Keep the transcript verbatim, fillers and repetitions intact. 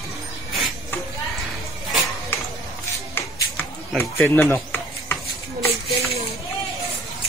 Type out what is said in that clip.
Nag-ten na, no? Nag-ten na.